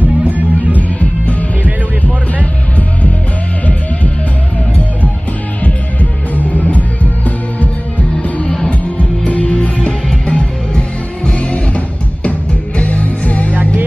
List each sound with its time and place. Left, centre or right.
0.3 s music: right
0.7 s music: left
6.3 s music: left
8.6 s music: left